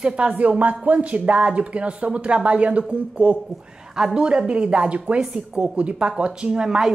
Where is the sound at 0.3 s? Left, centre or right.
Right.